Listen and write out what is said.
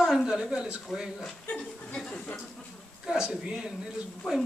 Ándale, ve a la escuela. Te hace bien, eres buen.